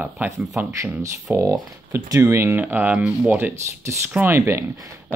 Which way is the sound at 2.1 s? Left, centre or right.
Right.